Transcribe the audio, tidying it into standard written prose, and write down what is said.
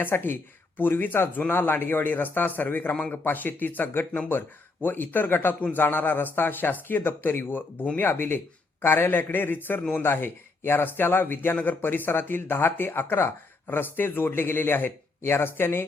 साठी पूर्वीचा जुना लांडगेवाडी रस्ता सर्वे क्रमांक 530चा गट नंबर व इतर गटातून जाणारा रस्ता शासकीय दप्तरी व भूमी अभिलेख कार्यालयाकडे रितसर नोंद आहे. या रस्त्याला विद्यानगर परिसरातील 10 ते 11 रस्ते जोडले गेलेले आहेत. या रस्त्याने.